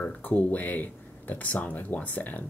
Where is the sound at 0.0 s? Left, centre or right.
Left.